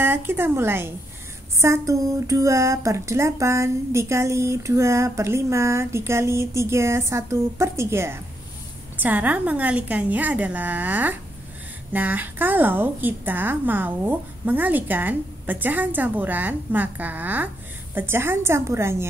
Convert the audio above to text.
Kita mulai. 1 2 per 8 dikali 2 per 5 dikali 3 1 per 3. Cara mengalikannya adalah, nah, kalau kita mau mengalikan pecahan campuran, maka pecahan campurannya